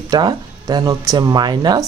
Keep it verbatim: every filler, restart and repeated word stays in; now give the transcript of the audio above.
দেন হচ্ছে মাইনাস।